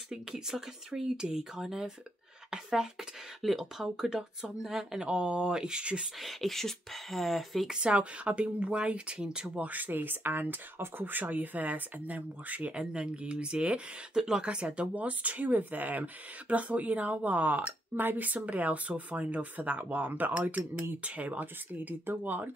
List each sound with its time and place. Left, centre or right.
0.1 s speech: centre
6.2 s speech: centre
7.8 s speech: right
9.6 s speech: right
12.7 s speech: right